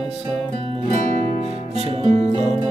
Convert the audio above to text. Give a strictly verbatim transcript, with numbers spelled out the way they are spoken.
Mı, çağlamasam.